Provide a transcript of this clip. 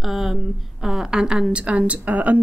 and